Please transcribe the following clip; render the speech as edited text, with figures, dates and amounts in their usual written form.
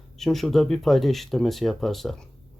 Şimdi şurada bir payda eşitlemesi yaparsak.